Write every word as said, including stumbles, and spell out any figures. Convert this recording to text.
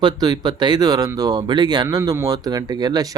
ಇಪ್ಪತ್ತು ಇಪ್ಪತ್ತೈದರಂದು ಬೆಳಿಗ್ಗೆ ಹನ್ನೊಂದು ಮೂವತ್ತು ಗಂಟೆಗೆ ಎಲ್ಲ.